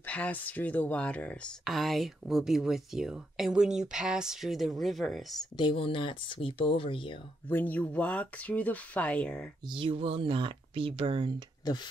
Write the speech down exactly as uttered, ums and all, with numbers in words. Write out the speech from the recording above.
Pass through the waters, I will be with you. And when you pass through the rivers, they will not sweep over you. When you walk through the fire, you will not be burned. The